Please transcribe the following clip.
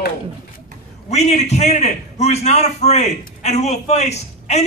We need a candidate who is not afraid and who will face any